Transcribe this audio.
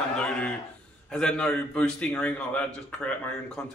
Dude who has had no boosting or anything like that, just create my own content.